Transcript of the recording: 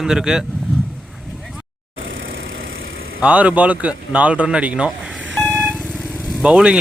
இருந்திருக்கு. 6 பாலுக்கு 4 ரன் அடிக்கணும். பவுலிங்.